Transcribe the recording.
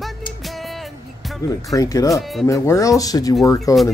I'm gonna crank it up. I mean, where else did you work on